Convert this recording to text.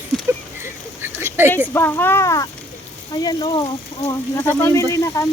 Guys, baha. Ayan oh. Oh, nakapamili na kami.